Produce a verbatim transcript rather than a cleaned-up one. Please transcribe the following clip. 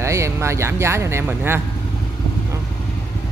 Để em giảm giá cho anh em mình ha.